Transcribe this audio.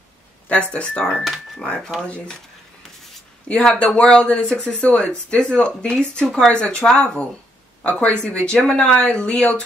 That's the Star. My apologies. You have the World and the Six of Swords. These two cards are travel. Aquarius, either Gemini, Leo,